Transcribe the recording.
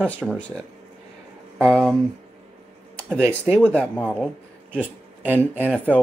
Customers in. If they stay with that model, just NFL